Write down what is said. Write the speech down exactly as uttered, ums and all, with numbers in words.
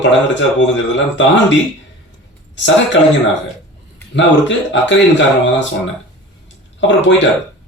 படம் கிடைச்சா போதுங்கிறதெல்லாம் தாண்டி சக கலைஞனாக நான் அவருக்கு அக்கறையின் காரணமாக தான் சொன்னேன். அப்புறம் போயிட்டார்.